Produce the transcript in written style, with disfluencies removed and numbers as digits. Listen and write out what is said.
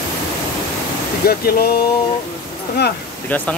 3,5 kilo. 3,5.